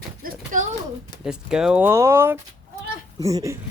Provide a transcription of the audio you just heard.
Let's go. Let's go.